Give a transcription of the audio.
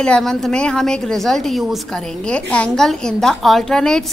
11th में हम एक रिजल्ट यूज़ करेंगे, angle in the alternate.